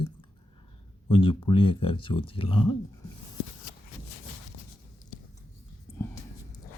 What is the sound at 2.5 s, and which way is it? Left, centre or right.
Speech, left.